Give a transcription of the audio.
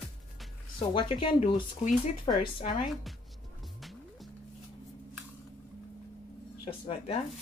So what you can do, squeeze it first, all right? Just like that.